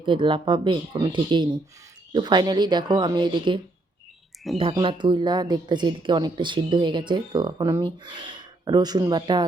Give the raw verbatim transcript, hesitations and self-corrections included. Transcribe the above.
লাফাবে কোনো ঠিকই নেই। তো ফাইনালি দেখো আমি এদিকে ঢাকনা তুইলা দেখতেছি এদিকে অনেকটা সিদ্ধ হয়ে গেছে। তো এখন আমি রসুন বাটা।